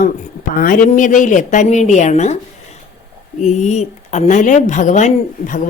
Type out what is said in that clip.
പാരമ്യതയിലെത്താൻ വേണ്ടിയാണ് ഈ എന്നാലേ ഭഗവാൻ.